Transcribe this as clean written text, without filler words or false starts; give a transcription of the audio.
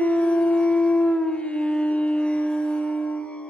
(no speech)